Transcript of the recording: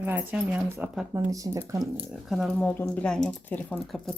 Vereceğim. Yalnız apartmanın içinde kanalım olduğunu bilen yok. Telefonu kapat.